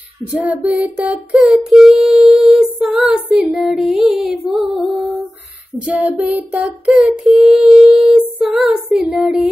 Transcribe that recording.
जब तक थी सांस लड़े वो, जब तक थी सांस लड़े।